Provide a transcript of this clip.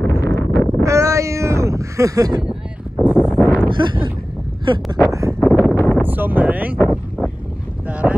Where are you? Summer, eh? Tara.